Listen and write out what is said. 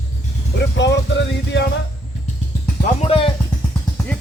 ഒരു പ്രവർത്തന രീതിയാണ് നമ്മുടെ ഈ.